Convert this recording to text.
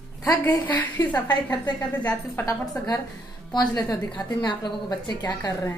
थक गई काफी सफाई करते करते, जाती फटाफट से घर पहुंच लेते हो, दिखाती मैं आप लोगों को बच्चे क्या कर रहे हैं।